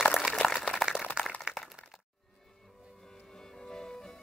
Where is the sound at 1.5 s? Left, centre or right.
Centre.